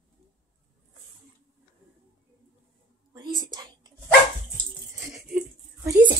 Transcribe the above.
What is it, Tank? What is it?